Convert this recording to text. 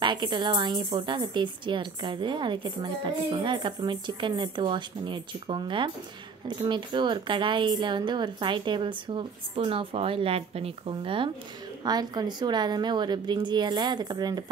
பேக்கெட்டெல்லாம் வாங்கி போட்டால் அது டேஸ்டியாக இருக்காது. அதுக்கேற்ற மாதிரி பார்த்துக்கோங்க. அதுக்கப்புறமேட்டு சிக்கன் எடுத்து வாஷ் பண்ணி வச்சுக்கோங்க. அதுக்குமேட்டு ஒரு கடாயில் வந்து ஒரு 5 tablespoon of oil add பண்ணிக்கோங்க. ஆயில் கொஞ்சம் சூடாகவே ஒரு பிரிஞ்சி இலை, அதுக்கப்புறம் 2.